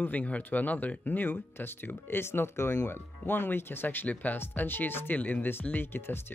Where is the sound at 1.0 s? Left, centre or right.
Left.